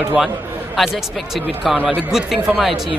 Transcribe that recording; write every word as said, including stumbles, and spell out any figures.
One, as expected with Cornwall. The good thing for my team.